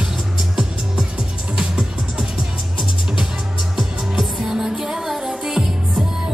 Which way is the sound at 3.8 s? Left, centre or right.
Centre.